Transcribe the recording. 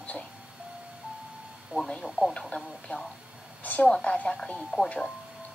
罪。我们有共同的目标，希望大家可以过着。